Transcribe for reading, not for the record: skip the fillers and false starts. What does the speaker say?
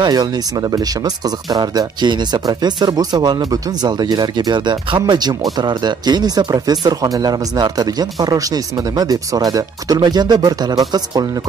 Ayolning ismini bilishimiz qiziqtirardi. Keyin esa professor bu savolni butun zaldagilarga berdi. Hamma jim o'tirardi. Keyin esa professor xonalarimizni artadigan farroshning ismi nima deb so'radi. Kutilmaganda bir talaba qiz qo'lini.